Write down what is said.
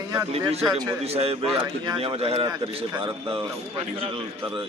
તકલીફ એ છે કે મોદી સાહેબે આખી દુનિયામાં જાહેરાત કરી છે ભારતના ડિજિટલ.